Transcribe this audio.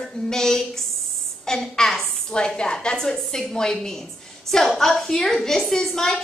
Makes an S like that. That's what sigmoid means. So up here, this is my